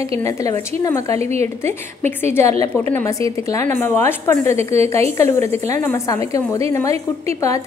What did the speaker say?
கிண்ணத்தில் வச்சு நம்ம கழுவி எடுத்து மிக்சி ஜாரில் போட்டு நம்ம சேர்த்துக்கலாம். நம்ம வாஷ் பண்ணுறதுக்கு, கை கழுவுறதுக்கெல்லாம் நம்ம சமைக்கும் போது இந்த மாதிரி குட்டி பாத்திரம்.